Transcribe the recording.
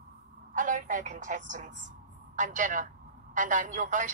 Hello there, contestants. I'm Jenna, and I'm your vote.